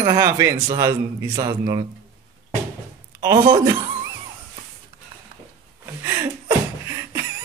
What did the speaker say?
And a half in, he still hasn't done it. Oh no!